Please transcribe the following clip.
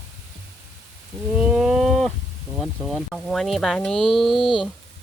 โอ้ สอน สอน เอาหัวนี่บาดนี้